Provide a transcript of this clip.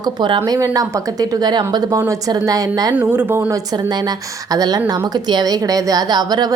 பொறாமை வேண்டாம். பக்கத்து வீட்டுக்காரி 50 பவுன் வச்சுருந்தா என்ன, 100 பவுன் வச்சுருந்தா என்ன, அதெல்லாம் நமக்கு தேவையே கிடையாது. அது அவரவர்.